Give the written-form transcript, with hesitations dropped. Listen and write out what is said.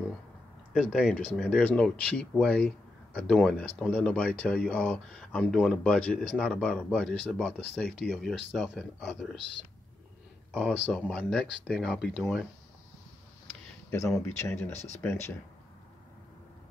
It's dangerous, man. There's no cheap way of doing this. Don't let nobody tell you, oh, I'm doing a budget. It's not about a budget. It's about the safety of yourself and others. Also, my next thing I'll be doing is I'm going to be changing the suspension.